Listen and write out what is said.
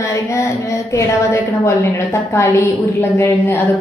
നാരങ്ങ ഇങ്ങനെ കേടാവാതെ വെക്കണ പോലെ തന്നെയാണ്. തക്കാളി, ഉരുളൻകിഴങ്ങ് അതൊക്കെ.